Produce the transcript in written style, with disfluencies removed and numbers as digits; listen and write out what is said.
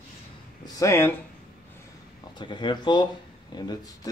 The sand, I'll take a handful, and it's